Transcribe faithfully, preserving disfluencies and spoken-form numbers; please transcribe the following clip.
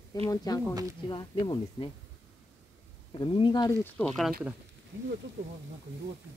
レモンちゃん、こんにちは。レモンですね。なんか耳があれでちょっとわからんくなった。耳がちょっとまだなんか色がついて。